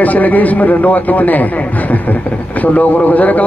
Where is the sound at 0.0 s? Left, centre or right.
Left.